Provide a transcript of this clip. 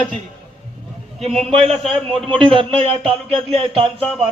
की मुंबईला साहेब मोठमोठी धरणं या तालुक्यातली आहेत, तानसा.